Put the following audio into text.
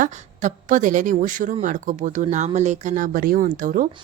ತಪ್ಪದೆಲೆ ನೀವು ಶುರು ಮಾಡ್ಕೋಬೋದು. ನಾಮಲೇಖನ ಬರೆಯುವಂಥವ್ರು.